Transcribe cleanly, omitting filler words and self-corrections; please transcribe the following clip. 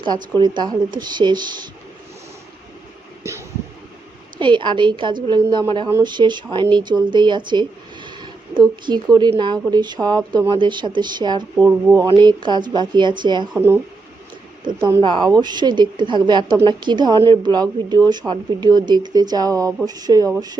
কাজ করি তাহলে তো শেষ। এই কাজগুলো কিন্তু আমার এখনও শেষ হয়নি, চলতেই আছে। তো কি করি না করি সব তোমাদের সাথে শেয়ার করব, অনেক কাজ বাকি আছে এখনও। তো তোমরা অবশ্যই দেখতে থাকবে। আর তোমরা কী ধরনের blog video, short video দেখতে চাও অবশ্যই অবশ্যই।